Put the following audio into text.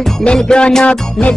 للقنوب.